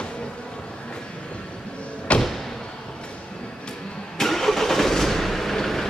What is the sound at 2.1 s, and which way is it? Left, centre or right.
Slam, left.